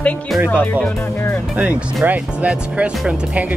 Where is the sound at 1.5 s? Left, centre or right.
Centre.